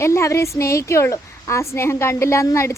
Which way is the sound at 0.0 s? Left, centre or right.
Left.